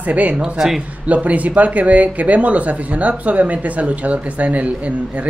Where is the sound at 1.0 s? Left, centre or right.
Right.